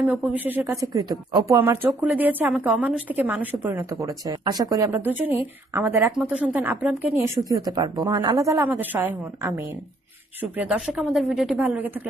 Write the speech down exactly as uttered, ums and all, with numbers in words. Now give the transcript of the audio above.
আমি অপু বিশ্বাসের কাছে কৃতজ্ঞ। অপু আমার চোখ খুলে দিয়েছে, আমাকে অমানুষ থেকে মানুষে পরিণত করেছে। আশা করি আমরা দুজনেই আমাদের একমাত্র সন্তান আবরামকে নিয়ে সুখী হতে পারবো। মহান আল্লাহ তাআলা আমাদের সহায় হন, আমিন। সুপ্রিয় দর্শক, আমাদের ভিডিওটি ভালো লেগে থাকলে।